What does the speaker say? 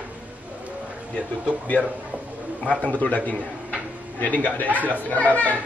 Dia tutup biar matang betul dagingnya. Jadi nggak ada istilah setengah matang.